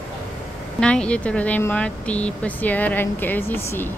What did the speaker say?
Naik je terus MRT Persiaran KLCC.